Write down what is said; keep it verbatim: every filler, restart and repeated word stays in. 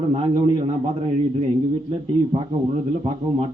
நான் கவனிக்கல, நான் பாத்திரம் கழுவிட்டு இருக்கேன். எங்கள் வீட்டில் டிவி பார்க்க விடுறதில்ல, பார்க்கவும் மாட்டேன்.